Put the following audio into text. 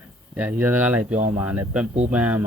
ရည်းစားစကားလိုက်ပြောမှာနဲ့ပပိုးပန်းရမ